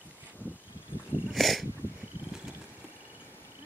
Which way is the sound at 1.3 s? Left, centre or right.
Centre.